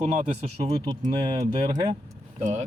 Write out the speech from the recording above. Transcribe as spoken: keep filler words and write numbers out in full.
Переконатися, що ви тут не Д Р Г. Так.